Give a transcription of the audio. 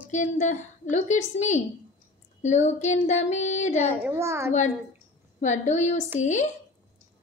Look, it's me. Look in the mirror. What do you see?